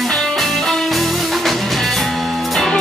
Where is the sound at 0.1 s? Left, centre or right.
Centre.